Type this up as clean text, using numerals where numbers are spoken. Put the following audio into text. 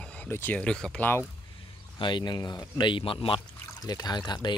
ដូចជារឹសកប្លោកហើយនឹងដីម៉ត់ម៉ត់លេខហៅថាដី។